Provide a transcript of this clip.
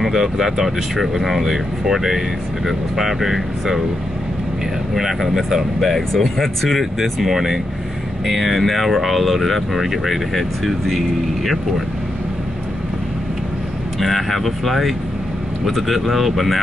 Ago because I thought this trip was only 4 days and it was 5 days. So yeah, we're not gonna miss out on the bag. So I tutored this morning, and now we're all loaded up and we're getting ready to head to the airport. And I have a flight with a good load, but now